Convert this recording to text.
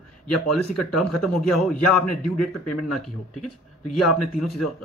या पॉलिसी का टर्म खत्म हो गया हो, या आपने ड्यू डेट पे पेमेंट ना की हो, ठीक है जी। तो ये आपने तीनों चीज़ें।